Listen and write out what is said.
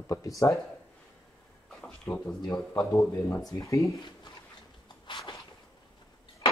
Пописать, что-то сделать подобие на цветы.